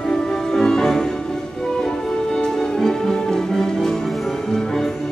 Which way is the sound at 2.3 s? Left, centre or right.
Centre.